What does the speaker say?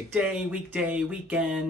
Day, weekday, weekend.